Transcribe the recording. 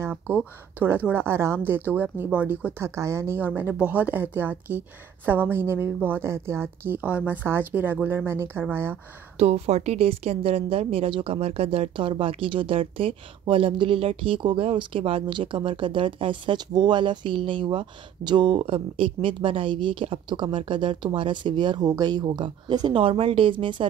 आपको थोड़ा थोड़ा आराम देते हुए अपनी बॉडी को थकाया नहीं और मैंने बहुत एहतियात की, 1.25 महीने में भी बहुत एहतियात की और मसाज भी रेगुलर मैंने करवाया। तो 40 डेज़ के अंदर अंदर मेरा जो कमर का दर्द था और बाकी जो दर्द थे वो अल्हम्दुलिल्लाह ठीक हो गए। और उसके बाद मुझे कमर का दर्द एज़ सच वो वाला फ़ील नहीं हुआ जो एक मिथ बनाई हुई है कि अब तो कमर का दर्द तुम्हारा सिवियर हो गई होगा। जैसे नॉर्मल डेज़ में सर।